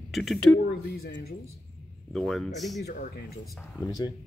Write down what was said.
Toot, toot, toot. 4 of these angels. The ones. I think these are archangels. Let me see.